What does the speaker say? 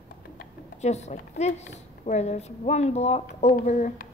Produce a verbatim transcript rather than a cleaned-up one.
Just like this, where there's one block over.